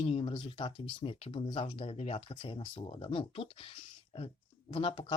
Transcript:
Результати вісьмірки, бо не завжди дев'ятка — це є насолода. Ну, тут вона показує.